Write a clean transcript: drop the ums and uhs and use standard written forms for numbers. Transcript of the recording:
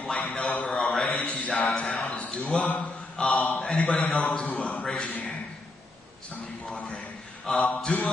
Might know her already. She's out of town, is Dua. Anybody know Dua? Raise your hand. Some people, okay. Dua.